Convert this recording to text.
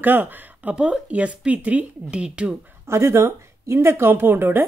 அப்போ sp3d2 அதுதான் இந்த காம்பவுண்டோட.